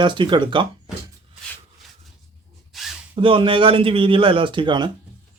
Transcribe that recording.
Elastic എടുക്കാം. ഇത് 1.25 inch വീതിയുള്ള എലാസ്റ്റിക്കാണ്.